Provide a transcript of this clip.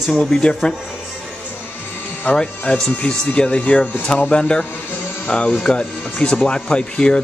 Will be different. All right, I have some pieces together here of the Tunnelbender. We've got a piece of black pipe here.